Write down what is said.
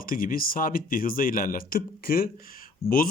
Gibi sabit bir hızla ilerler. Tıpkı bozuk